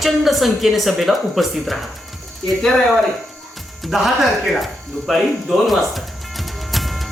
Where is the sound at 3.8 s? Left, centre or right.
Centre.